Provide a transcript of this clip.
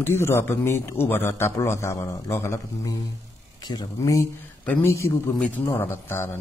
ဒ်သိးဒီးပမ့ၢ်တအိၣ်ဘၣ်ဒီးတၢ်ပလီၢ်သးဘၣ်ဒီး လီၤဂာ်လၢပမံခ့ဒီး ပမံခ့ပူၤ ပမ့ၢ်တနီၣ်ဒီးပသးဒီး